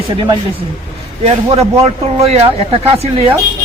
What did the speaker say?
Remind লেছি। এরপরে বল টল লইয়া একটা কাশি লইয়া।